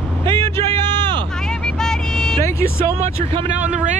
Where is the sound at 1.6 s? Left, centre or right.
Centre.